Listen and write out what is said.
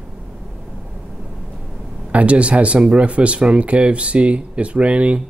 I just had some breakfast from KFC. It's raining.